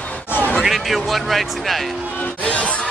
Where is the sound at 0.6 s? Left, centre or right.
Centre.